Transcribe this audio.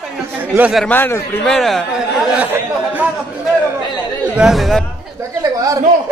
Los hermanos primero. Los hermanos primero. Dale, dale. Ya que le voy a dar. No.